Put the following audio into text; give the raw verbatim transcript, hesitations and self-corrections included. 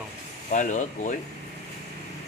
Qua lửa củi.